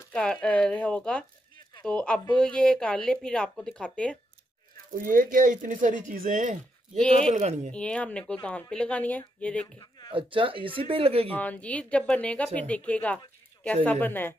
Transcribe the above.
होगा। तो अब ये कर ले, फिर आपको दिखाते हैं। तो ये क्या इतनी सारी चीजें हैं, ये कहाँ पे लगानी है? ये हमने गुलदान पे लगानी है, ये देखिए। अच्छा, इसी पे ही लगेगी? हाँ जी, जब बनेगा फिर देखिएगा कैसा बना है।